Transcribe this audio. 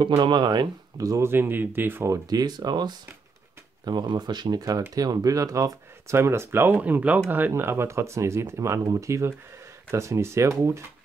Gucken wir nochmal rein. So sehen die DVDs aus. Da haben wir auch immer verschiedene Charaktere und Bilder drauf. Zweimal das Blau in Blau gehalten, aber trotzdem, ihr seht immer andere Motive. Das finde ich sehr gut.